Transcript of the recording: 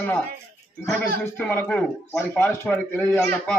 Information ఇస్తూ మనకు వారి ఫారెస్ట్ వారికి తెలియజేయాలి తప్ప.